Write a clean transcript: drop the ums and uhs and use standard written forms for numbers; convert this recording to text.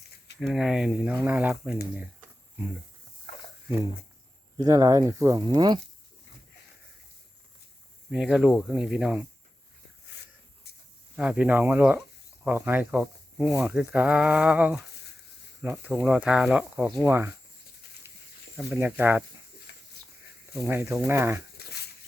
ยังไงนี่น้องน่ารักไหมนี่เนี่ย กินอะไรนี่เฟื่องหือ มีกระลูกข้างนี้พี่น้อง พาพี่น้องมาเลาะขอกไห้ขอกงัวคือเก้า เลาะทงเลาะทาเลาะขอกงัว ทำบรรยากาศ ทงไห้ทงหน้า